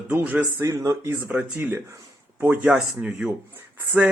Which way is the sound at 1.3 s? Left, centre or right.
Right.